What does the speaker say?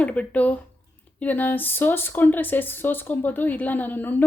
ಮಾಡಿಬಿಟ್ಟು ಇದನ್ನು ಸೋಸ್ಕೊಂಡ್ರೆ ಸೋಸ್ಕೊಬೋದು, ಇಲ್ಲ ನಾನು ನುಣ್ಣಗೆ.